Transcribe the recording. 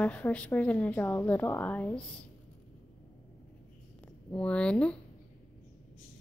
First we're going to draw little eyes. One.